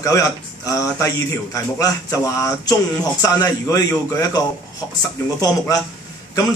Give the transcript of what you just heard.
9日第二條題目咧就話中五學生咧，如果要舉一個學實用嘅科目啦，咁。